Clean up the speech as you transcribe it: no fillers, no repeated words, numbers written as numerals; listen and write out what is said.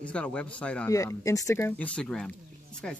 He's got a website on Instagram. Instagram. This guy's